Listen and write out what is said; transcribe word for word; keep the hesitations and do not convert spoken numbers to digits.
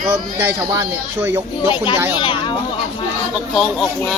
ก็ได้ชาวบ้านเนี่ยช่วยยกยกคุณยายออกมา ประคองออกมา